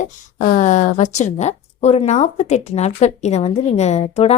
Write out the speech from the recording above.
வச்சுருங்க. ஒரு 48 நாட்கள் இதை வந்து நீங்கள்.